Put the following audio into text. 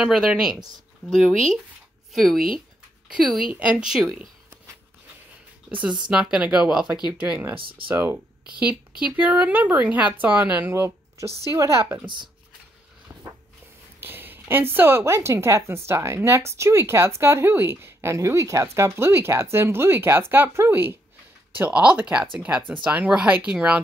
Remember their names. Louie, Fooey, Cooey, and Chewy. This is not going to go well if I keep doing this. So keep your remembering hats on and we'll just see what happens. And so it went in Katzenstein. Next, Chewy Cats got Hooey, and Hooey Cats got Bluey Cats, and Bluey Cats got Pruey. Till all the cats in Katzenstein were hiking round.